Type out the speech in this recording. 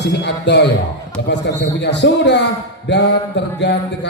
Andoyo lepaskan servisnya sudah dan tergantikan.